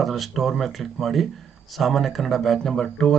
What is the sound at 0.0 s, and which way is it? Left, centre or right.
Speech, centre.